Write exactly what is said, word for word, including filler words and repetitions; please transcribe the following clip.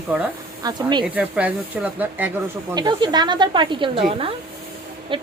করা। আচ্ছা, মিক্স। এটার প্রাইস হচ্ছে আপনার এগারোশো পঞ্চাশ। এটাও কি দানাদার পার্টিকেল দেওয়া না?